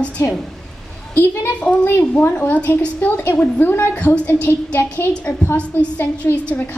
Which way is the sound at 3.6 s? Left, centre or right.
Left.